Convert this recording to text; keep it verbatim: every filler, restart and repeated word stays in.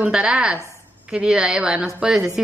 Preguntarás, querida Eva, ¿nos puedes decir?